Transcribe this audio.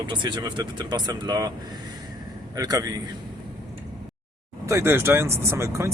Cały czas jedziemy wtedy tym pasem dla LKW. Tutaj dojeżdżając do samego końca.